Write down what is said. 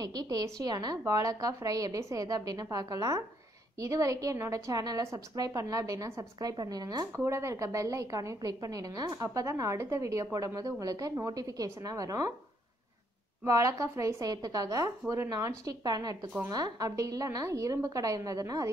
இன்றைக்கி டேஸ்டியான வாழைக்காய் ஃப்ரை எப்படி செய்யுது அப்படின்னு பார்க்கலாம். இது வரைக்கும் என்னோடய சேனலை சப்ஸ்கிரைப் பண்ணல அப்படின்னா சப்ஸ்கிரைப் பண்ணிடுங்க. கூடவே இருக்க பெல் ஐக்கானையும் கிளிக் பண்ணிடுங்க. அப்போ தான் நான் அடுத்த வீடியோ போடும்போது உங்களுக்கு நோட்டிஃபிகேஷனாக வரும். வாழைக்காய் ஃப்ரை செய்யறதுக்காக ஒரு நான்ஸ்டிக் பேன் எடுத்துக்கோங்க. அப்படி இல்லைன்னா இரும்பு கடாய் இருந்ததுன்னா அது